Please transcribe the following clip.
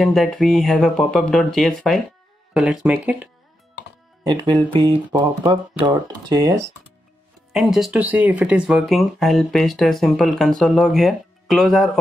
That we have a popup.js file, so let's make it. It will be popup.js, and just to see if it is working, I'll paste a simple console log here. Close our